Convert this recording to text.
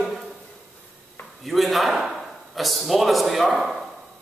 You and I, as small as we are,